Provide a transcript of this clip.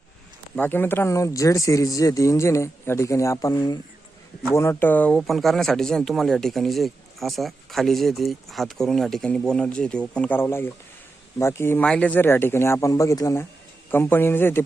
बाकी मित्रांनो, Z series जे ते इंजिन आहे. या ठिकाणी आपण बोनट ओपन करण्यासाठी जे आहे तुम्हाला या ठिकाणी जे असं खाली जे ते हात करून या ठिकाणी बोनट जे ते ओपन करावं लागेल. बाकी मायलेज जर या ठिकाणी आपण बघितलं ना, कंपनीने जे ते.